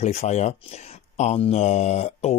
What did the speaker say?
Playfire on